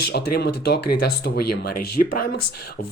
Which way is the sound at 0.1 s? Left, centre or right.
Left.